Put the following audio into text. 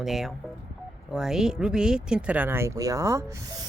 나오네요. 이 아이 루비 틴트라는 아이고요.